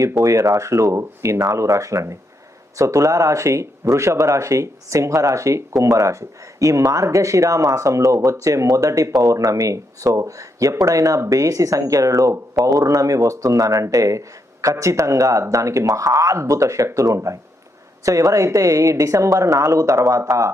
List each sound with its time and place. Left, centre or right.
0.2 s speech: right